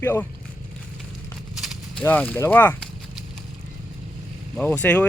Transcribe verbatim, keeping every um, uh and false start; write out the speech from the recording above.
Oh. Yan, dalawa. Mahusay ho.